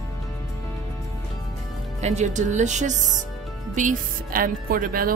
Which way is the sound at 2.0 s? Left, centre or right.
Right.